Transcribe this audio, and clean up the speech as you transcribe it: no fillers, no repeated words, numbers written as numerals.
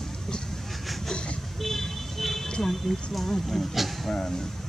ខ្លាំងជាងស្វា ស្វា។